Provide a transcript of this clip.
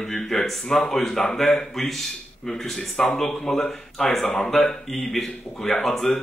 Büyüklüğü açısından. O yüzden de bu iş mümkünse İstanbul'da okumalı. Aynı zamanda iyi bir okul, yani adı